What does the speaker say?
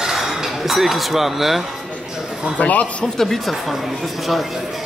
Ist eklig warm, ne? Vom Salat schrumpft der Bizeps, Freunde, ihr wisst Bescheid.